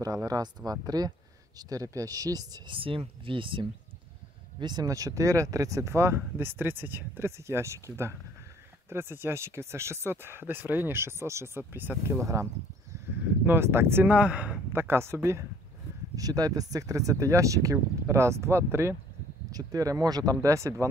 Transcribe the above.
Брали. Раз, два, три, 4, 5, 6, 7, 8. 8 на 4, 32, десь 30, 30 ящиків, да. 30 ящиків — це 600, десь в районі 600-650 кг. Ну ось так, ціна така собі. Считайте з цих 30 ящиків. Раз, два, три, 4, може там 10, 12.